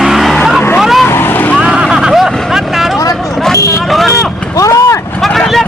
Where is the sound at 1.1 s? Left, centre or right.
Left.